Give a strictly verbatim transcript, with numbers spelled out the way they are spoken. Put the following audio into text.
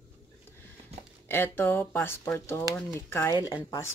Eto, passport to ni Kyle and passport.